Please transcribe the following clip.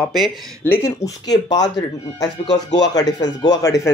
पे, लेकिन उसके बाद एज because Goa का डिफेंस।